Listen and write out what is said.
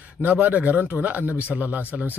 Na ba da garanto na Annabi sallallahu alaihi wasallam.